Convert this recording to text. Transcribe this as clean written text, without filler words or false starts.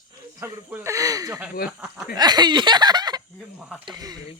ঠাকুর।